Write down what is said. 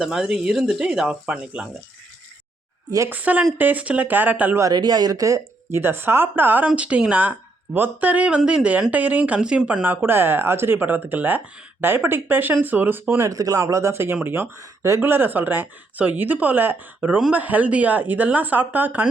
இந்த மாதிரி இருந்துட்டு இதை ஆஃப் பண்ணிக்கலாங்க. எக்ஸலண்ட் டேஸ்ட்டில் கேரட் அல்வா ரெடியாக இருக்குது. இதை சாப்பிட ஆரம்பிச்சிட்டிங்கன்னா ஒத்தரே வந்து இந்த என்டையரையும் கன்சியூம் பண்ணால் கூட ஆச்சரியப்படுறதுக்கு இல்லை. டயபெட்டிக் பேஷண்ட்ஸ் ஒரு ஸ்பூன் எடுத்துக்கலாம், அவ்வளோதான் செய்ய முடியும். ரெகுலராக சொல்கிறேன். ஸோ இது போல் ரொம்ப ஹெல்த்தியாக இதெல்லாம் சாப்பிட்டா கண்.